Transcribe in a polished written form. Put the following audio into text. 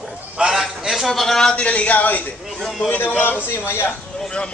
Eso es para que no la tire ligada, ¿oíste? ¿Tú viste cómo la pusimos allá?